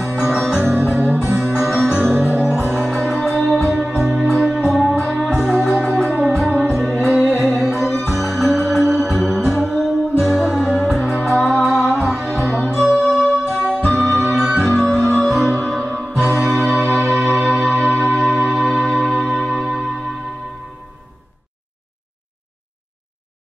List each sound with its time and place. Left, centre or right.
0.4 s music: centre
2.5 s music: right
2.8 s music: centre